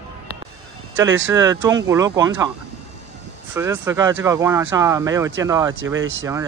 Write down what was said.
这里是钟鼓楼广场，此时此刻这个广场上没有见到几位行人。